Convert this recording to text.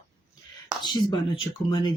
6 баночок у мене.